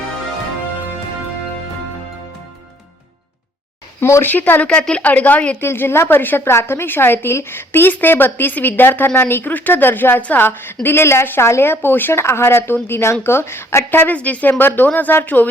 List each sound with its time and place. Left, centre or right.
4.0 s speech: left
4.3 s speech: left
4.7 s a woman's voice: centre
5.5 s a woman's voice: left